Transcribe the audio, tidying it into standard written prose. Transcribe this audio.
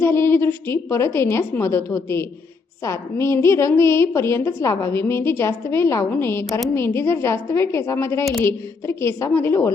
झालेली दृष्टी परत येण्यास मदत होते. 7. मेहंदी रंग येईपर्यंतच लावावी. मेहंदी जास्त वेळ लावू नये, कारण मेहंदी जर जास्त वेळ केसामध्ये राहिली तर केसामधील ओलावा.